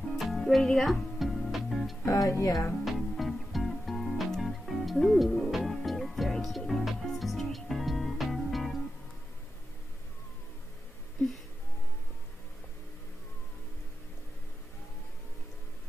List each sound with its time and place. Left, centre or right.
0.1 s music: centre
2.0 s speech: left
2.8 s music: centre